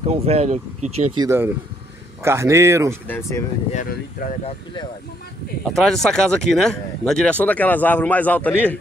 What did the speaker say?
Tão velho que tinha aqui, da Carneiro. Acho que deve ser, era ali atrás da casa do Léo, acho. Atrás dessa casa aqui, né? É. Na direção daquelas árvores mais altas ali?